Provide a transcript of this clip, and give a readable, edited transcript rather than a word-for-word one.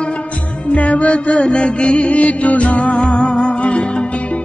නැවත නැගිටුණා.